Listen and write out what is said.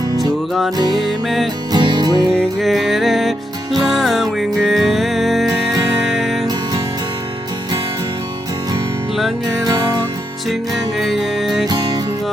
ကြိုကနေမဲ့ဝင်ငယ်တဲ့လမ်းဝင်ငယ်လမ်းငယ်တော့ချင်းငယ်ငယ်ရဲ့။